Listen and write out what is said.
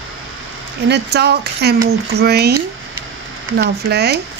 In a dark emerald green. Lovely.